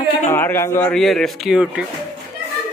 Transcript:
हमारे गाँव और ये रेस्क्यू टीम।